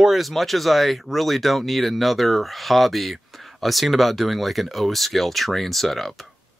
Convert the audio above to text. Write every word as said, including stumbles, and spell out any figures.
Or as much as I really don't need another hobby, I was thinking about doing like an O-scale train setup.